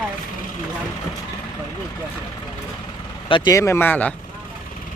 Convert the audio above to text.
แล้วเจ๊ไม่มาเหรอ?